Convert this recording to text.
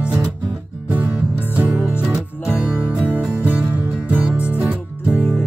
Soldier of light, I'm still breathing.